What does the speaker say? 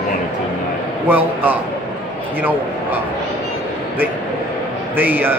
Wanted to tonight. Well, you know, they.